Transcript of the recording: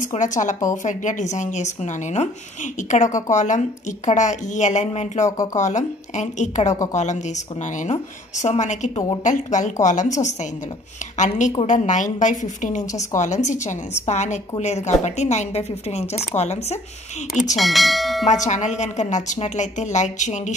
కూడా చాలా పర్ఫెక్ట్గా డిజైన్ చేసుకున్నాను నేను. ఇక్కడ ఒక కాలం, ఇక్కడ ఈ అలైన్మెంట్లో ఒక కాలం అండ్ ఇక్కడ ఒక కాలం తీసుకున్నాను నేను. సో మనకి టోటల్ 12 కాలమ్స్ వస్తాయి ఇందులో. అన్నీ కూడా 9 by 15 inches columns ఇచ్చాను. స్పాన్ ఎక్కువ లేదు కాబట్టి 9 by 15 inches columns ఇచ్చాను. మా ఛానల్ కనుక నచ్చినట్లయితే లైక్ చేయండి.